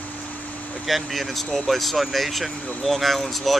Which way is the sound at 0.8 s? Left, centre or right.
Centre.